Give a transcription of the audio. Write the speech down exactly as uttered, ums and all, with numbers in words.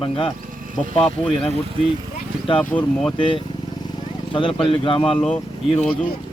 సందర్భంగా బొప్పాపూర్, ఎనగుర్తి, చిట్టాపూర్, మోతే, చదలపల్లి గ్రామాల్లో ఈరోజు.